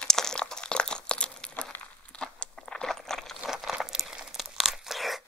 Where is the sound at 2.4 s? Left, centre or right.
Centre.